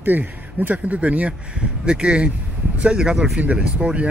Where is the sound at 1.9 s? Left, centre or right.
Right.